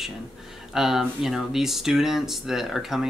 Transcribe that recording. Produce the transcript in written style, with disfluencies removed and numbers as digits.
You know, these students that are coming